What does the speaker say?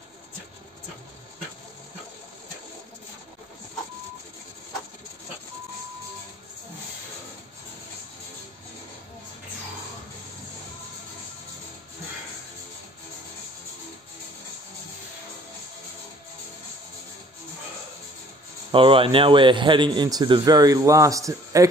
All right, now we're heading into the very last